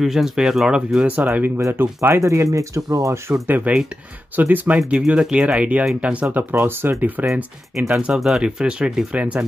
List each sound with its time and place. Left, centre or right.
0.0 s speech: centre; by 1.5 s right
1.6 s speech: right
3.4 s speech: right
6.5 s speech: right
7.7 s speech: centre